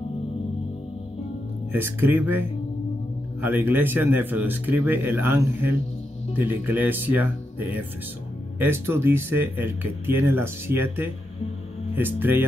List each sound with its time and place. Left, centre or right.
1.7 s speech: centre